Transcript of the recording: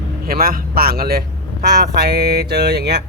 เห็นไหมต่างกันเลย ถ้าใครเจออย่างเงี้ย